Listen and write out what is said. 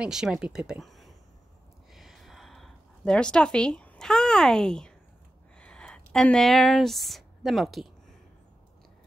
Think she might be pooping. There's Duffy. Hi! And there's the Moki.